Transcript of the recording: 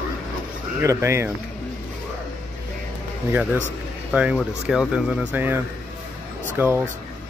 You got a band. You got this thing with the skeletons in his hand, skulls.